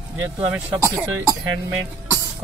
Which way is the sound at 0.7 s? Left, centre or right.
Centre.